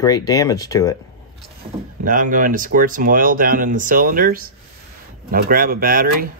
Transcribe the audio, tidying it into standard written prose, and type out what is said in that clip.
Great damage to it. Now I'm going to squirt some oil down in the cylinders. And I'll grab a battery.